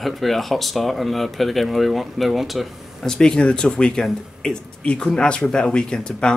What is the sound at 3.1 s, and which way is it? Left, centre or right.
Speech, centre.